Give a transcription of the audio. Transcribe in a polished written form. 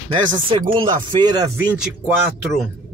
Nessa segunda-feira, 24.